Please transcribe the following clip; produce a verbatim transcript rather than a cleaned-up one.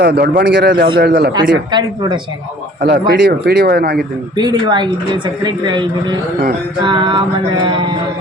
ದೊಡ್ಡ ಬಾಣಗೆರೆದು ಯಾವ್ದು ಹೇಳ್ದಲ್ಲ, ಪಿ ಡಿ? ಸರ್ಕಾರಿ ಪ್ರೌಢಶಾಲೆ. ಅಲ್ಲ, P D P D O ಏನಾಗಿದ್ದೀನಿ? P D O ಆಗಿದ್ದೆ, ಸೆಕ್ರೆಟ್ರಿ ಆಗಿದ್ದೀನಿ. ಆಮೇಲೆ.